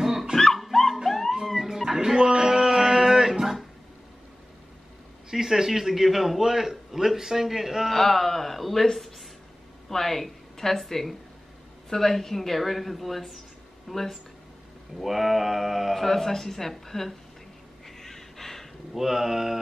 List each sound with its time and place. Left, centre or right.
0.0 s music: centre
0.6 s a sound: centre
1.0 s music: centre
1.5 s music: centre
2.0 s a sound: right
5.3 s a man's voice: centre
7.9 s speech: centre
9.8 s a woman's voice: centre
15.0 s a woman's voice: centre
15.9 s speech: centre
17.8 s a sound: centre
18.9 s a man's voice: centre